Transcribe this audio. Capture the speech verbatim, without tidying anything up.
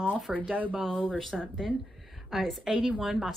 For a dough bowl or something. Uh, it's eighty-one by